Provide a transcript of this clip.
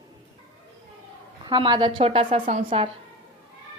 हा माझा छोटासा संसार.